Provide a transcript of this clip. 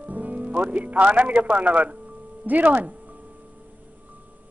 और स्थान है मुजफ्फरनगर। जी रोहन।